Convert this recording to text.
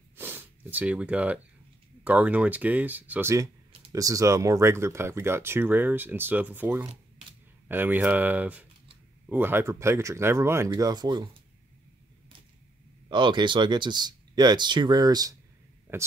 Let's see, we got Garganoid's Gaze. So see, this is a more regular pack. We got two rares instead of a foil. And then we have, ooh, Hyper Pegatrix. Never mind, we got a foil. Oh, okay, so I guess it's, yeah, it's two rares and